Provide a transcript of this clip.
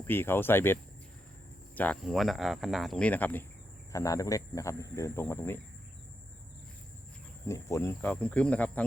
พี่เขาใส่เบ็ด จากหัวนะคันนาตรงนี้นะครับนี่คันนาเล็กๆนะครับนี่เดินตรงมาตรงนี้ นี่ฝนก็ครึ้มๆนะครับทั้ง